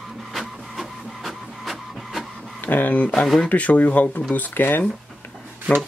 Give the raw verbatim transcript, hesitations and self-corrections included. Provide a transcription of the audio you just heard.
And I'm going to show you how to do scan, not